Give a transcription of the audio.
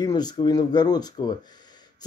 Владимирского и Новгородского.